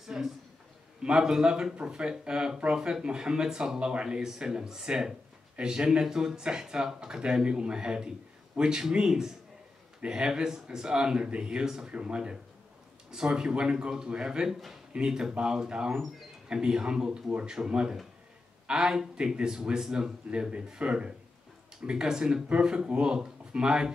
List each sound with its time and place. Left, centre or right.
0.0 s a sound: centre
1.0 s speech: centre
11.6 s speech: centre
11.9 s speech: right